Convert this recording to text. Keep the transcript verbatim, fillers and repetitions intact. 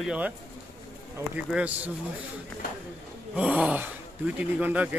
হয় আৰু উঠি গৈ আছোঁ দুই তিনি ঘণ্টা।